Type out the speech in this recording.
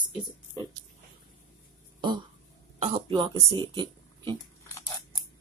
Is it? Oh, I hope you all can see it.